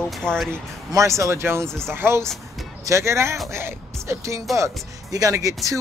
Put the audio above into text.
Party. Marcella Jones is the host. Check it out. Hey, it's 15 bucks. You're going to get two